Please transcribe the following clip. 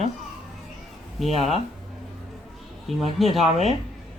မြင်ရလား။ဒီမှာညှစ်ထားမယ်။